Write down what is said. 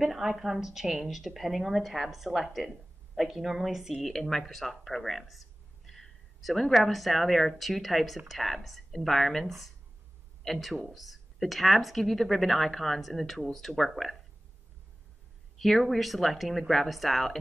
Ribbon icons change depending on the tab selected, like you normally see in Microsoft programs. So in Gravostyle, there are two types of tabs, environments and tools. The tabs give you the ribbon icons and the tools to work with. Here we are selecting the Gravostyle